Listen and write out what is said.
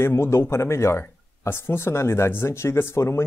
Mudou para melhor. As funcionalidades antigas foram